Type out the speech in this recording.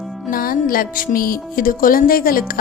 நான் லக்ஷ்மி. இது குழந்தைகளுக்கான.